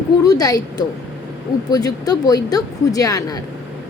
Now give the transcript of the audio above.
গুরু দায়িত্ব উপযুক্ত বৈদ্য খুঁজে আনার।